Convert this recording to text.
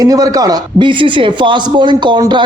എന്നിവർക്കാണ് BCCI fast bowling contract.